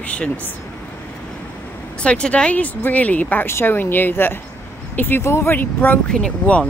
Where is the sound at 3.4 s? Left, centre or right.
Left.